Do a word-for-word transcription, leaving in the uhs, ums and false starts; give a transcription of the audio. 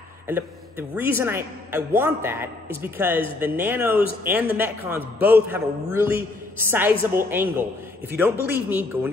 And the, the reason I, I want that is because the Nanos and the Metcons both have a really sizable angle. If you don't believe me, go into